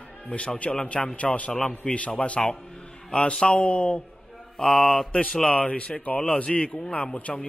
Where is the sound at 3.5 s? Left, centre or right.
Left.